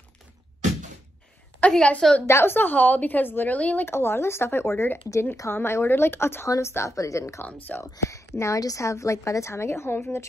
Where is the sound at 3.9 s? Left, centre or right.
Left.